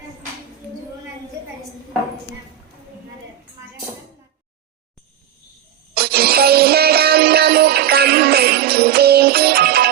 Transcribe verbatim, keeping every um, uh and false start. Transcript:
June അഞ്ച് പരിസ്ഥിതി ദിനം. മരങ്ങൾ. ഒരു തൈ നടാം നമുക്കമ്മയ്ക്ക് വേണ്ടി.